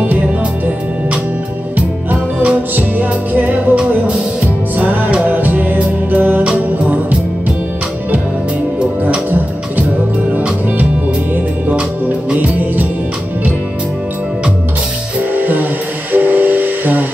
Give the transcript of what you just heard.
어때? 아무렇지 않게 보여. 사라진다는 건 아닌 것 같아. 그저 그렇게 보이는 것뿐이지. 나.